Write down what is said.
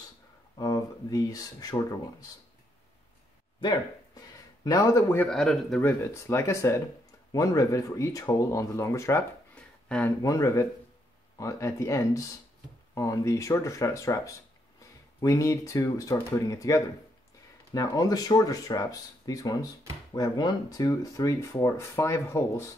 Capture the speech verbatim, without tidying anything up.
Of these shorter ones. There! Now that we have added the rivets, like I said, one rivet for each hole on the longer strap and one rivet at the ends on the shorter straps, we need to start putting it together. Now on the shorter straps, these ones, we have one, two, three, four, five holes.